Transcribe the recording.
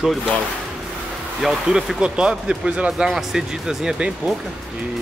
Show de bola. E a altura ficou top, depois ela dá uma cedidazinha bem pouca. E